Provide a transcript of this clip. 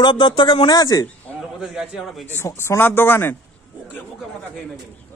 সৌরভ দত্তকে মনে আছে? অন্ধ্রপ্রদেশ গেছি আমরা, সোনার দোকানে। ওকে মাথা খেয়ে নেবে।